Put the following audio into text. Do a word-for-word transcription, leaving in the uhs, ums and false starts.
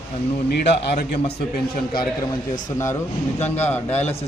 నువ్వు నీడ ఆరోగ్యమస్తు పెన్షన్ కార్యక్రమం చేస్తున్నారు. నిజంగా డయాలసిస్.